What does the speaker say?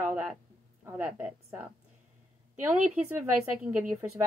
All that bit. So, the only piece of advice I can give you for surviving.